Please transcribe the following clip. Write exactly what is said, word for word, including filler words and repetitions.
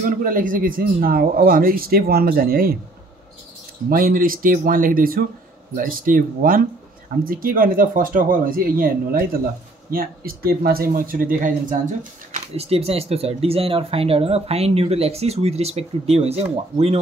Given कुरा लेखिसकेपछि now अब हामीले स्टेप वानमा जाने है। म यहाँनिर स्टेप वान लेख्दैछु। ल, स्टेप वान हामी चाहिँ के गर्ने त? First of all भनेपछि यहाँ हेर्नु होला है त। ल, यहाँ स्टेपमा चाहिँ म एकचोटि देखाइदिन चाहन्छु। स्टेप चाहिँ यस्तो छ, design or find out, find neutral axis with respect to day भने चाहिँ we know.